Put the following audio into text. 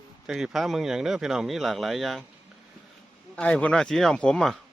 จักสิพามึงอย่างเด้อพี่น้องมีหลากหลายอย่าง ไอ้เพิ่นว่าสีย้อมผมอ่ะ